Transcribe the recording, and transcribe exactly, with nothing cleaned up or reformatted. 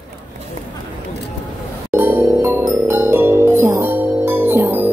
Yeah, yeah.